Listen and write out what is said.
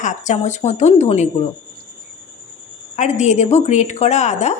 Half চামচ মতন ধনে গুঁড়ো, আর দিয়ে দেবো গ্রেট করা আদা।